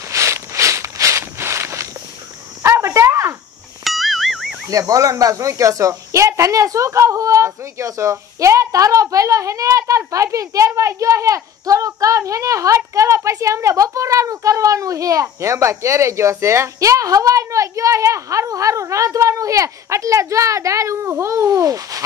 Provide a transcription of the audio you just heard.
આ બટા. લે બોલો ને બા, શું કયો છો? એ તને શું કહું? શું કયો છો? એ તારો ભઈલો હેને તાર ભાભીને તેરવા ગયો હે, થોડું કામ હેને હટ કરો, પછી હમણે બપોરાનું કરવાનું હે. હે બા, ક્યારે ગયો છે? એ હવારનો ગયો હે, હારું હારું રાંધવાનું હે, એટલે જો આ દાળ હું હોઉં.